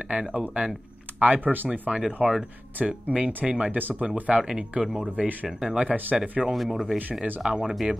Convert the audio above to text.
And I personally find it hard to maintain my discipline without any good motivation. And like I said, if your only motivation is I want to be able